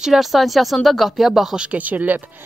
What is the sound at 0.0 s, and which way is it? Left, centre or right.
Speech, centre.